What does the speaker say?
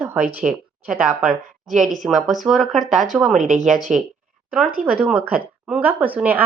હોય છે, છતાં પણ જીઆઈડીસીમાં પશુઓ રખડતા જોવા મળી રહ્યા છે. ત્રણથી વધુ વખત મૂંગા પશુને આ